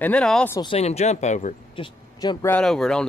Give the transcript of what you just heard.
And then I also seen him jump over it. Just jumped right over it onto